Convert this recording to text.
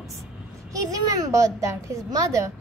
He remembered that his mother